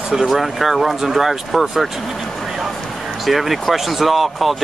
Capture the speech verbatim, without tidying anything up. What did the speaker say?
So the run, car runs and drives perfect. If you have any questions at all, call